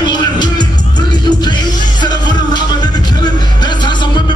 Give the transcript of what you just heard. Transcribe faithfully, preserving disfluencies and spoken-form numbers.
Really, really, you getting set up for the robbing and the killing. That's how some women.